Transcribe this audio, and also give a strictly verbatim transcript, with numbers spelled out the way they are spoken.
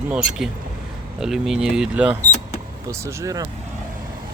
Ножки алюмінієві для пасажира.